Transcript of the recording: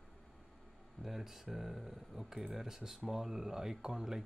There is a, okay, there is a small icon like.